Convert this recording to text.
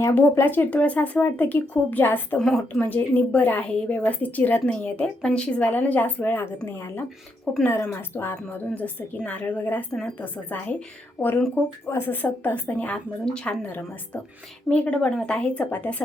या भोपळा चिरते वेळेस असं वाटतं की खूप जास्त मोठ म्हणजे निब्बर आहे, व्यवस्थित चिरत नाही आहे ते, पण शिजवायला ना जास्त वेळ लागत नाही याला. खूप नरम असतो आतमधून, जसं की नारळ वगैरे असतं ना तसंच आहे. वरून खूप असं सक्त असतं आणि आतमधून छान नरम असतं. मी इकडे बनवत आहे चपात्या.